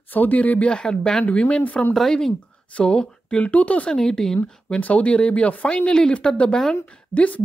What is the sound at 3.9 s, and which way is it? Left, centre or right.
Speech, centre.